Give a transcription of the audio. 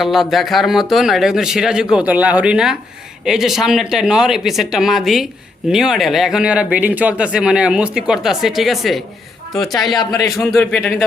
আল্লাহ দেখার মতন। এটা কিন্তু সিরাজি কবুতর, লাহোরি না। এই যে সামনেরটা নর, এই পিসেরটা মাদি, নিউ মডেল। এখন এরা বেডিং চলতেছে, মানে মস্তি করতেছে, ঠিক আছে। তো চাইলে আপনার এই সুন্দর পেটা নিতে।